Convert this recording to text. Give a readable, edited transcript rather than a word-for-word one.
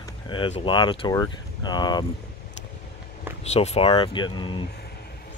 It has a lot of torque. So far I'm getting